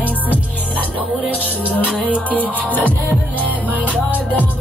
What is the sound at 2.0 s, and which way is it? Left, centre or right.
Music, left.